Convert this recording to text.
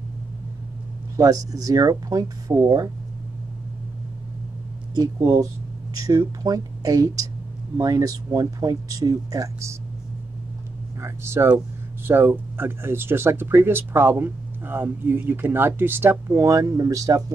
plus 0.4 equals 2.8 minus 1.2x. All right, so it's just like the previous problem. You cannot do step one. Remember, step